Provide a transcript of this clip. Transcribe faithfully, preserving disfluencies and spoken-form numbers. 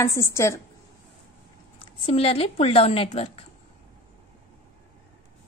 Transistor. Similarly, pull down network.